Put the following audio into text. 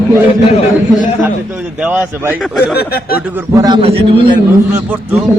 আপনি তো ওই যে দেওয়া আছে ভাই, ওইটুকুর পরে আমরা যেটুকু নজরুলের পড়তো।